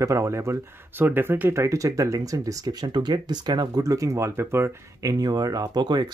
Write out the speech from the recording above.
Available. So definitely try to check the links in description to get this kind of good looking wallpaper in your Poco.